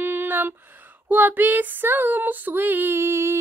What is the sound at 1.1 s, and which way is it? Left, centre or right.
Female singing, right.